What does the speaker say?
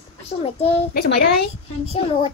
Số 1 đi. Đây số mấy đây? Số 1.